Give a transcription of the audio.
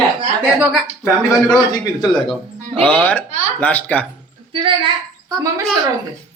ते दोघा. Family family करो, ठीक भी चल जाएगा। और लास्ट का। तिकडे ना मम्मी राहून दे.